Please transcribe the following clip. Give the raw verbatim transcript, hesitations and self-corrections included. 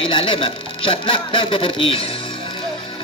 Ilalim. Shot clock down to fourteen.